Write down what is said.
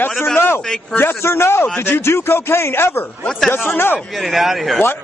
Yes or no? Yes or no? Did you do cocaine ever? Yes or no? I'm getting out of here. What?